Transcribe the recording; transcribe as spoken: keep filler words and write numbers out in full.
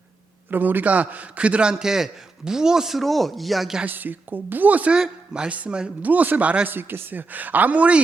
여러분, 우리가 그들한테 무엇으로 이야기할 수 있고 무엇을 말씀할 무엇을 말할 수 있겠어요? 아무리.